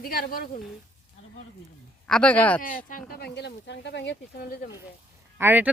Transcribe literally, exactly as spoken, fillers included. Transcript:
এদিকে আরো বড় করবো। আদা গাছ। হ্যাঁ, চাংটা ভাঙ গেলাম, চাংটা ভাঙে পিছনে যাবো। আর এটা।